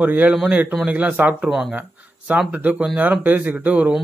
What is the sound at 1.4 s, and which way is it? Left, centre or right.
Speech, centre.